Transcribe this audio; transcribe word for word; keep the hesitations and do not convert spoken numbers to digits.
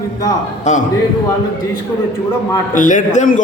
ఉందా? ఆ. నేను వాళ్ళని తీసుకొని వచ్చి కూడా మాట్లాడు. Let them.